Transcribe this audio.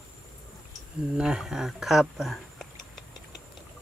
Nah, khăp.